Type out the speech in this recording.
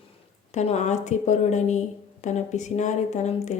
తను ఆస్తిపరుడని, తన పిసినారితనం.